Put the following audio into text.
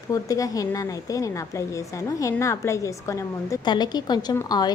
పూర్తిగా హెన్నానైతే నేను అప్లై చేశాను. హెన్నా అప్లై చేసుకునే ముందు తలకి కొంచెం ఆయిల్.